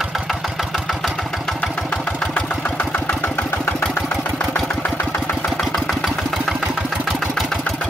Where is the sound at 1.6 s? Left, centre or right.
Centre.